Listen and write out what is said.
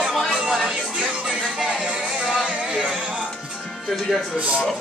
Point when I just drinking my nose straw. Yeah. Cuz you get to the bottom.